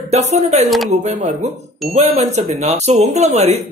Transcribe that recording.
டெஃபினட்டா இது உங்களுக்கு உபயோகமா இருக்கும். உபயோகமா இருந்துச்சு அப்படின்னா சோ உங்களை மாதிரி.